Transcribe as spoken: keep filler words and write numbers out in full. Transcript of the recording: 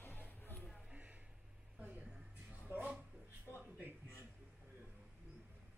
sto jeden. sto? sto tutaj pisze.